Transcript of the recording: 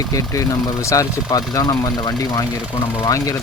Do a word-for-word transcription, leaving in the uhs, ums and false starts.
கேட்டு நம்ம விசாரித்து பார்த்து தான் நம்ம அந்த வண்டி வாங்கியிருக்கோம். நம்ம வாங்கிறது.